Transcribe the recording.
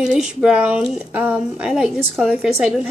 Nudish brown. I like this color because I don't